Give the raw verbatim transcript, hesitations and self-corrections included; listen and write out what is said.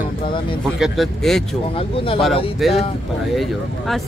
Porque esto es hecho para ustedes y para ellos. Así.